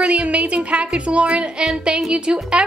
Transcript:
For the amazing package, Lauren, and thank you to